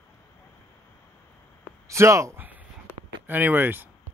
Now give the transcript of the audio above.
So, anyways.